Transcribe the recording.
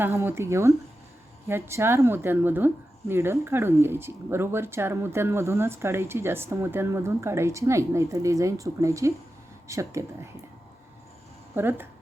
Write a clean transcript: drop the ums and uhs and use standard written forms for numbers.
6 मोती घेऊन ह्या 4 मोत्यांमधून नीडल काढून घ्यायची. बरोबर 4 मोत्यांमधूनच काढायची, जास्त मोत्यांमधून काढायची नाही, नाहीतर डिझाईन चुकण्याची शक्यता आहे. परत.